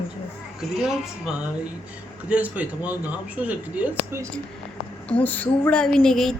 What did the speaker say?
ક્રિયાંશભાઈ, ક્રિયાંશભાઈ, તમારું નામ શું છે? ક્રિયાંશભાઈ છે? હું સુવડાવીને ગઈ.